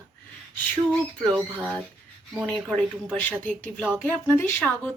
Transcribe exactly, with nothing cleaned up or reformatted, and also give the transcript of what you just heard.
সুপ্রভাত। মনের ঘরে টুম্পার সাথে একটি ব্লগে আপনাদের স্বাগত।